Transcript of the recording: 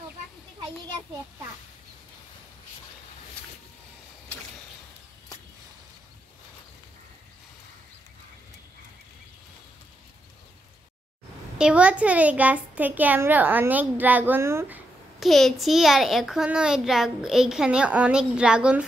পাখিতে খাইয়ে গেছে একটা। এবছর এই গাছ থেকে আমরা অনেক ড্রাগন খেয়েছি, আর এখনও এইখানে অনেক ড্রাগন।